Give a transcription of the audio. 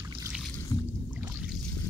(no speech)